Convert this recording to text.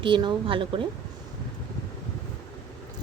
ফুটিয়ে নেবো ভালো করে।